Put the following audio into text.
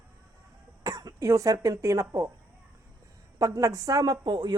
Yung serpentina po. Pag nagsama po